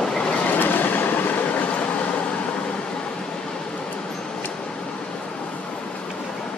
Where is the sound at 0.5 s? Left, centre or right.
Left.